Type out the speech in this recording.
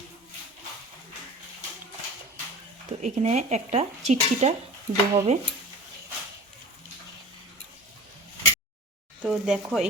তো এখানে একটা চিটচিটা ডো হবে। তো দেখো।